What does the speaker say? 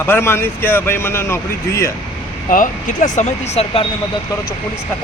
આભાર માનીશ કે ભાઈ, મને નોકરી જોઈએ. કેટલા સમયથી સરકારને મદદ કરો છો પોલીસ ખાતા?